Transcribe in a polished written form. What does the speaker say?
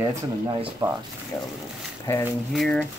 Yeah, it's in a nice box. We got a little padding here.